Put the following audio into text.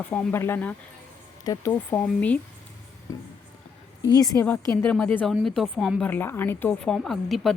Form भरला ना, तर तो फॉर्म मी ई सेवा केंद्रमध्ये जाऊन मी तो फॉर्म भरला आणि तो फॉर्म अगदी.